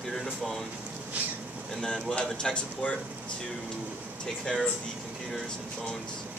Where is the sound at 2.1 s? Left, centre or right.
Left.